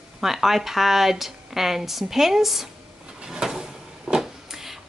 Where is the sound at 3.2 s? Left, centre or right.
Centre.